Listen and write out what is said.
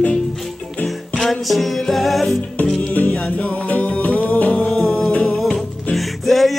And she left me alone.